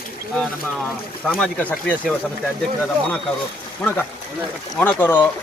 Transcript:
ನಮ್ಮ ಸಾಮಾಜಿಕ ಸಕ್ರಿಯ ಸೇವಾ ಸಂಸ್ಥೆ ಅಧ್ಯಕ್ಷರಾದ ಮೊನಕರು.